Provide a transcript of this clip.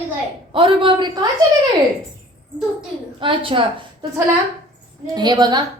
अरे बापरे, काय चले गए? अच्छा, तर चला, हे बघा.